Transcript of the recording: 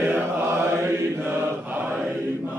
Eine Heimat.